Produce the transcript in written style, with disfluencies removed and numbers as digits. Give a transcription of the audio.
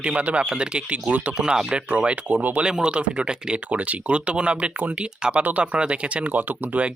মাধ্যমে আপনাদেরকে একটি গুরুত্বপূর্ণ আপডেট প্রোভাইড করব বলে মূলত ভিডিওটা ক্রিয়েট করেছি। গুরুত্বপূর্ণ আপডেট কোনটি? আপাতত আপনারা দেখেছেন গত দু এক